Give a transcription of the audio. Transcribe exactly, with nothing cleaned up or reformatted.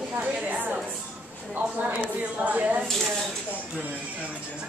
Can't get it out. In real life. Yeah. Brilliant, there we go.